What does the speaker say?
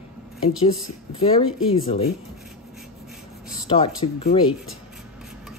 And just very easily start to grate.